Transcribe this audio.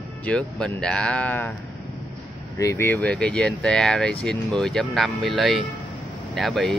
Trước mình đã review về cây dên TA Racing 10.5 mm đã bị.